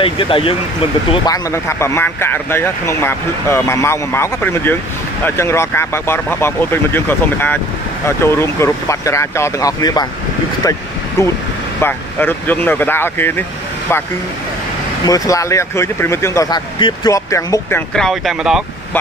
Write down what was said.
ទៀតដែលយើងមិនទទួលបានមិនដឹងថាប្រមាណករណីក្នុងមួយម៉ោងមួយម៉ោងប្រិយមិត្តយើងអញ្ចឹងរាល់ការបើកបររបស់បងប្អូនប្រិយមិត្តយើងក៏សូមមេត្តាចូលរួមគោរពច្បាប់ចរាចរណ៍ទាំងអស់គ្នាបាទគឺខ្ទេចគូតបាទរថយន្តនៅកណ្ដាលគេនេះបាទគឺមើលស្លាកលេខអត់ឃើញទេប្រិយមិត្តយើងដល់ថាគៀបជាប់ទាំងមុខទាំងក្រោយតែម្ដង។